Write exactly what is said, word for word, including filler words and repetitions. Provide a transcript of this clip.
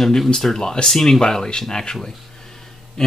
Of Newton's third law, a seeming violation, actually.